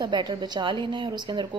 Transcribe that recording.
Batter बचा लेना है और उसके अंदर।